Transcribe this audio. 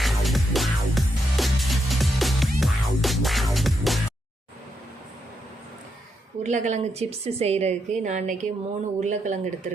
உருளைக்கிழங்கு சிப்ஸு செய்கிறதுக்கு நான் இன்றைக்கி 3 உருளைக்கிழங்கு எடுத்துருக்கேன்.